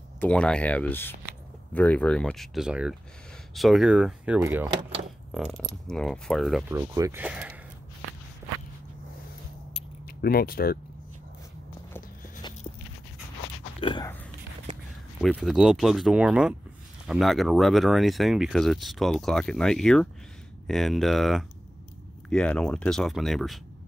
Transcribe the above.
The one I have is very, very much desired. So here we go. I'm gonna fire it up real quick. Remote start. Wait for the glow plugs to warm up. I'm not going to rev it or anything because it's 12 o'clock at night here. And yeah, I don't want to piss off my neighbors.